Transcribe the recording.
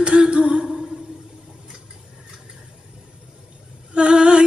たの愛。